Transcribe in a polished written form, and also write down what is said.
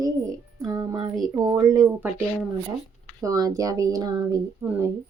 మావి ఓల్డ్ పట్టీలు అనమాట. సో ఆద్యవి నావి ఉన్నాయి.